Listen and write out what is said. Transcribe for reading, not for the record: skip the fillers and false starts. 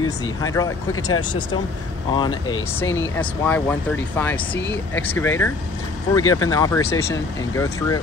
Use the hydraulic quick attach system on a Sany SY135C excavator. Before we get up in the operator station and go through it,